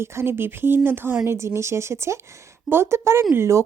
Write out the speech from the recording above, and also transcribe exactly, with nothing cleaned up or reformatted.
এখানে বিভিন্ন ধরনের জিনিস এসেছে, বলতে পারেন। লোক।